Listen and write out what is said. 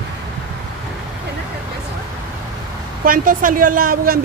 ¿Cuánto salió la bugambilia?